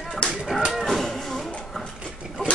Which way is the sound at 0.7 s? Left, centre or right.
Centre.